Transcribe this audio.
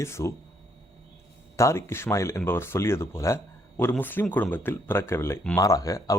இயேசு தாரிக் இஸ்மாயில் என்பவர் சொல்லியது போல ஒரு முஸ்லிம் குடும்பத்தில் பிறக்கவில்லை. மாறாக அவர்